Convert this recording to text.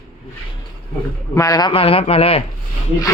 มาเลยครับ มาเลยครับ มาเลย